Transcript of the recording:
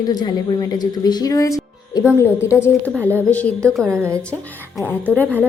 কিন্তু ঝালের পরিমাণটা যেহেতু বেশি রয়েছে এবং লতিটা যেহেতু ভালোভাবে সিদ্ধ করা হয়েছে আর এতটা ভালো।